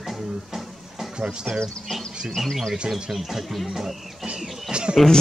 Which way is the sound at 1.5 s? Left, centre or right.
Right.